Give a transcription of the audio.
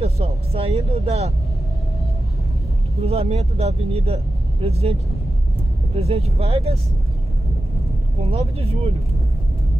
Pessoal, saindo do cruzamento da Avenida Presidente Vargas com 9 de Julho.